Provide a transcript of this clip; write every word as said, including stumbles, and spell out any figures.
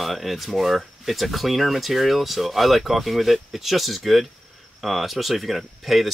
Uh, and it's more, it's a cleaner material, so I like caulking with it. It's just as good, uh, especially if you're gonna pay the